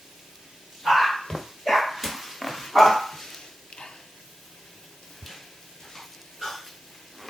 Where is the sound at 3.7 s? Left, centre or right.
Centre.